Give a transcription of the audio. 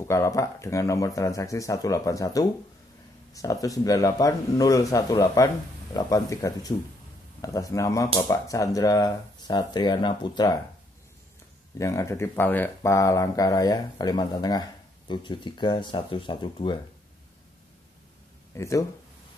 Bukalapak dengan nomor transaksi 181 198 018 837 atas nama Bapak Chandra Satriana Putra yang ada di Palangkaraya, Kalimantan Tengah 73112. Itu.